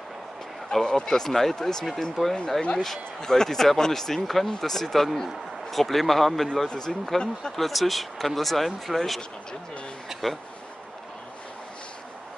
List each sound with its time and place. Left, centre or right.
0.7 s speech: centre
7.5 s speech: centre
10.2 s speech: centre